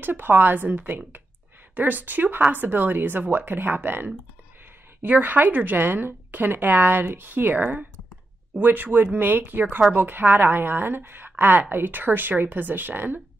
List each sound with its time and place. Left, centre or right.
0.0 s a woman's voice: right
5.2 s a woman's voice: right